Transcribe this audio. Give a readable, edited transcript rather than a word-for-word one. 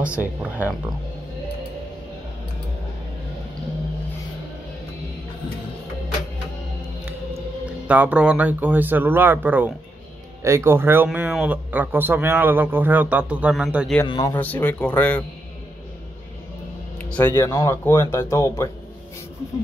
Así, por ejemplo. Estaba probando si coge el celular, pero el correo mío, la cosa mía del correo está totalmente llena, no recibe el correo. Se llenó la cuenta y todo, pues.